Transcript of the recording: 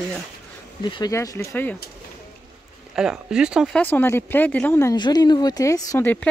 Les feuillages, les feuilles. Alors, juste en face, on a les plaids. Et là, on a une jolie nouveauté. Ce sont des plaids.